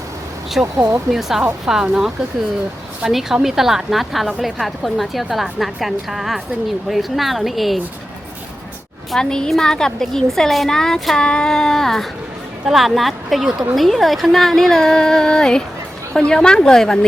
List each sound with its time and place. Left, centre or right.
0.8 s speech: right
1.1 s a woman's voice: centre
9.1 s a woman's voice: centre